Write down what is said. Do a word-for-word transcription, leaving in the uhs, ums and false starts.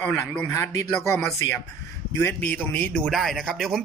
เอาหนังลงฮาร์ดดิสก์แล้วก็มาเสียบ ยู เอส บี ตรงนี้ดูได้นะครับ เดี๋ยวผม